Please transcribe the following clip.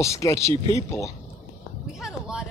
Sketchy people. We had a lot.